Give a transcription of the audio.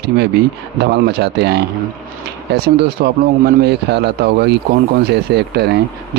में भी धमाल मचाते आए हैं। ऐसे में दोस्तों आप लोगों के मन में एक ख्याल आता होगा कि कौन कौन से ऐसे एक्टर हैं।